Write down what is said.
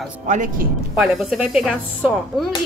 Olha aqui. Olha, você vai pegar só 1